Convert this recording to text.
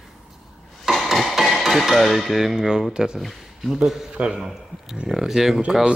Kitą reikia imt galvutę tada. Nu, bet ką žinau. Nu, jeigu